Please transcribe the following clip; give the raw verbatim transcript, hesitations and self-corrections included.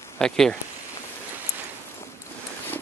Back here.